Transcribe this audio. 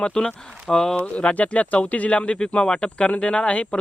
राज्यातल्या 34 जिल्ह्यामध्ये पीक विमा वाटप करण्यात येणार आहे.